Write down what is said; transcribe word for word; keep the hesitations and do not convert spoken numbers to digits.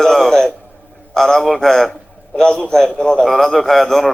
রাজু খায়ের। আর আবুল খায়ের। রাজু খায়ের দোনোটা। রাজু খায়ের। দোনো।